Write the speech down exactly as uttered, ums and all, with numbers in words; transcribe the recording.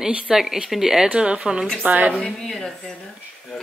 Ich sag, ich bin die Ältere von uns beiden. Gibst dir auch viel Mühe dafür, ne?